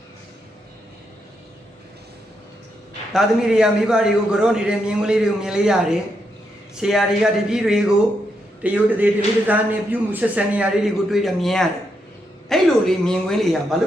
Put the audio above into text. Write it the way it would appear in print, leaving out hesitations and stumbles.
သားသမီးတွေကမိဘတွေကိုကြောနေတဲ့မြင်ကွင်းလေးတွေကိုမြင်လေးရတယ်။ဆရာတွေကတပည့်တွေကိုတယုတ်တသေးတလေးတစားနဲ့ပြုမှုဆက်ဆံနေရလေးတွေကိုတွေ့တယ်မြင်ရတယ်။အဲ့လိုလေးမြင်ကွင်းလေးကဘာလို့